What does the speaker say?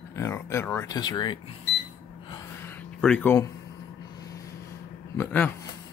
It'll rotisserate. It's pretty cool. But yeah.